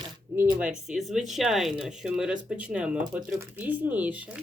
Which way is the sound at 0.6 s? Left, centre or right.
Centre.